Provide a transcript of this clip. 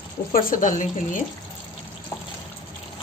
ऊपर से डालने के लिए।